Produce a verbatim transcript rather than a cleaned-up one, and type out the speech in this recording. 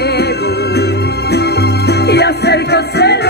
Y acercóse.